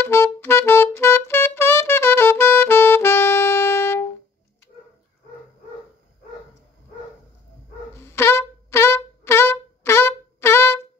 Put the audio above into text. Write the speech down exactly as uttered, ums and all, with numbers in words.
(no speech)